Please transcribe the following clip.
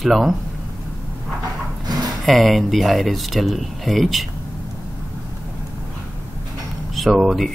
Long and the height is delH. So the